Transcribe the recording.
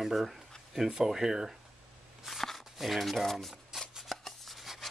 Number info here, and.